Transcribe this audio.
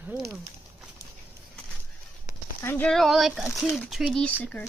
And they're all like two 3D stickers.